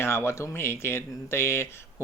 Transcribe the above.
Gehavatthumhi khette,